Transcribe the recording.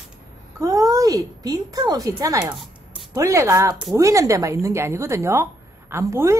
거의 빈틈없이 있잖아요. 벌레가 보이는 데만 있는 게 아니거든요. 안 보이는